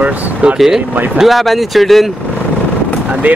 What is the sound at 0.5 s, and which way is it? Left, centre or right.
Speech, centre.